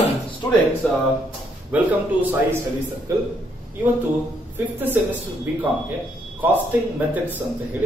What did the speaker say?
Students, welcome to Sai Study Circle. ಇವತ್ತು fifth semester ಬಿಕಾಮ್ಗೆ casting methods ಅಂತ ಹೇಳಿ.